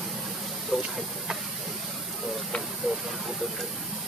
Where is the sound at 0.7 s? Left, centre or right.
Centre.